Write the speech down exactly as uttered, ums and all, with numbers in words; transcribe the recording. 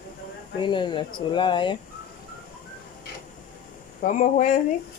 Vino en la chulada ya. ¿Cómo fue decir?